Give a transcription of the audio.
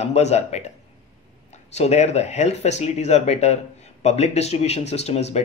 Numbers are better. So there the health facilities are better, public distribution system is better.